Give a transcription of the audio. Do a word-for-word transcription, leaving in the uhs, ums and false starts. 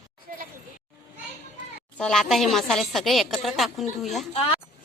चला, आता हे मसाले सगळे एकत्र टाकून घेऊया.